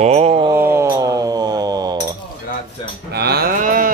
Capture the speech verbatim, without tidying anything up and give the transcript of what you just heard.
Oh! Grazie. Ah.